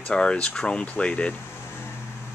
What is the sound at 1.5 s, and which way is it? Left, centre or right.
Vehicle, left.